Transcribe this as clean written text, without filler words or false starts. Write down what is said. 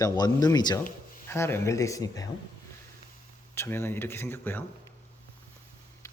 일단 원룸이죠. 하나로 연결되어 있으니까요. 조명은 이렇게 생겼고요.